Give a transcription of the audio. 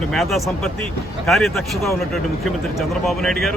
మేధా సంపత్తి, కార్యదక్షత ఉన్నటువంటి ముఖ్యమంత్రి చంద్రబాబు నాయుడు గారు.